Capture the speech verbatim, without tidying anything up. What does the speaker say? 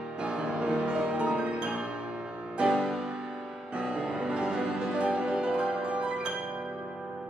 (no speech)